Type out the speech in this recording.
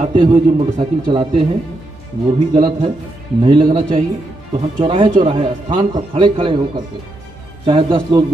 आते हुए जो मोटरसाइकिल चलाते हैं वो भी गलत है, नहीं लगना चाहिए। तो हम चौराहे चौराहे स्थान पर खड़े खड़े होकर के, चाहे 10 लोग।